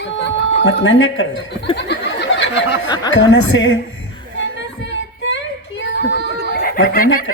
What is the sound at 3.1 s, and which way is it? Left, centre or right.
Speech, left.